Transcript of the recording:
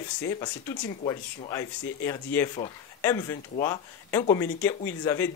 AFC, parce que toute une coalition AFC, RDF, M23, un communiqué où ils avaient